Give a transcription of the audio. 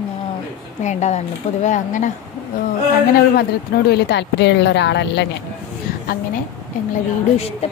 വേണ്ടതാണ്. പൊതുവെ അങ്ങനെ ഒരു മധുരത്തിനോട് വലിയ താല്പര്യമുള്ള ഒരാളല്ല ഞാൻ. അങ്ങനെ ഞങ്ങളെ വീഡിയോ.